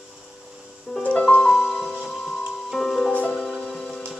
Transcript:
(no speech)